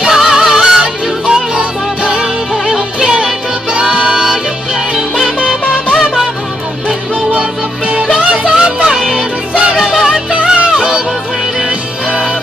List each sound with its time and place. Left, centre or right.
0.0 s music: right
1.6 s music: right
4.1 s music: right
8.3 s music: right
9.5 s music: right